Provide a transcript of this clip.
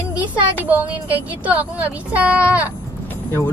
Bisa dibohongin kayak gitu, aku nggak bisa. Ya.